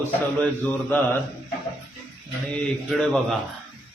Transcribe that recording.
चालू आहे जोरदार. आणि इकडे बघा.